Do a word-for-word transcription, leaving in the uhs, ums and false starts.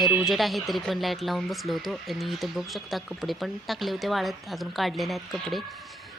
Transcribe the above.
उजेड आहे तरी पण लाईट लावून बसलो होतो. आणि इथं बघू शकता, कपडे पण टाकले होते वाळत, अजून काढले नाहीत कपडे.